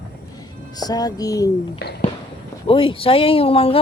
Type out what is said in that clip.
Saging. Uy, sayang yung mangga.